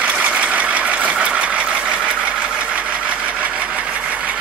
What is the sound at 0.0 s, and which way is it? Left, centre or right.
Vehicle, right.